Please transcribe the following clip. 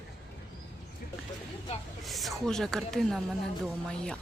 Схожа картина в мене вдома є.